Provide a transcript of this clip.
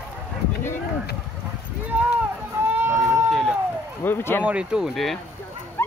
Nama itu deh.